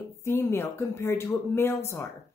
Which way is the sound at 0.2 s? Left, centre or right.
Left.